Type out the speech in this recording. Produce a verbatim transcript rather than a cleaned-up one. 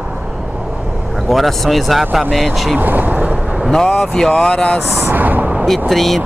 Agora são exatamente nove horas e trinta.